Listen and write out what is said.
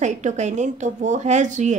Cytokinin, तो वो है।